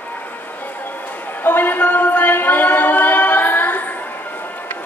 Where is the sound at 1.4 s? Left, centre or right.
Left.